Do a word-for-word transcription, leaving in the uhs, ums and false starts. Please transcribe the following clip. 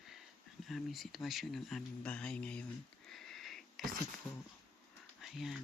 Ang aming sitwasyon ng aming bahay ngayon. Kasi po, ayan.